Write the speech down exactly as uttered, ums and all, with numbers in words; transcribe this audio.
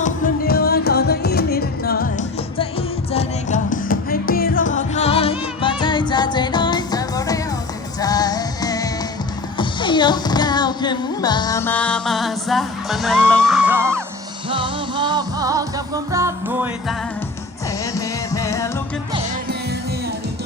คนเดียวขอตัวอีนิดหน่อย จะอีจะได้ก็ให้พี่รอคอยมาใจจะใจน้อยจะบ่ได้เอาแต่ใจ ยกแก้วขึ้นมามามาซะมันนั้นลงคอพอพอพอกับความรักห่วยแต่เทเทเทลุกขึ้นเทเทเท